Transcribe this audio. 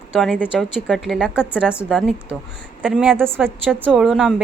आणि त्याच्यावर चिकटलेला कचरासुद्धा निघतो. तर मी आता स्वच्छ चोळून आंबे.